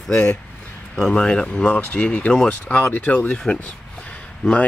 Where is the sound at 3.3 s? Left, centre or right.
Left.